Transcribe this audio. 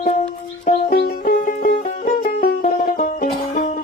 (no speech)